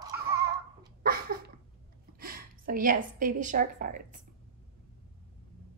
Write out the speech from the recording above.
So yes, baby shark farts.